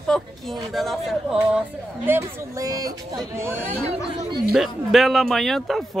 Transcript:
Pouquinho da nossa roça. Temos o leite também. Bela manhã tá forte.